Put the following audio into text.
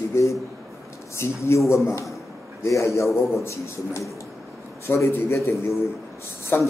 己折腰噶嘛，你係有嗰個自信喺度，所以你自己一定要身。